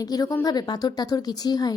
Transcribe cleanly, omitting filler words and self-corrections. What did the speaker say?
এরকম ভাবে পাথর টাথর কিছুই হয়।